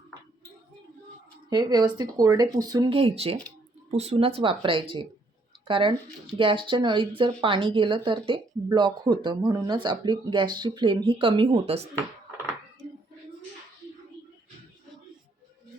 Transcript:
हे व्यवस्थित कोरडे पुसून घ्यायचे, पुसूनच वापरायचे, कारण गॅसच्या नळीत जर पाणी गेलं तर ते ब्लॉक होतं, म्हणूनच आपली गॅसची फ्लेम ही कमी होत असते.